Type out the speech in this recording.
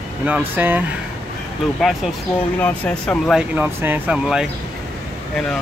You know what I'm saying? Little bicep swole, you know what I'm saying? Something light, you know what I'm saying? Something light. And